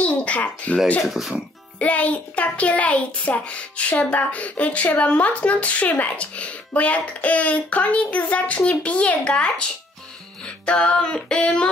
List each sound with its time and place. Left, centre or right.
0.0 s a child's voice: centre
1.0 s speech: centre
1.8 s a child's voice: centre